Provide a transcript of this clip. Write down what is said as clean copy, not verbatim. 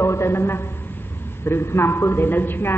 ចូលទៅនឹងណារឿងថ្នាំពឹសដែលនៅឆ្ងា